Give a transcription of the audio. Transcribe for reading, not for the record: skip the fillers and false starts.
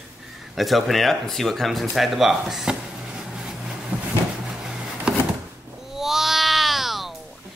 Let's open it up and see what comes inside the box. Wow!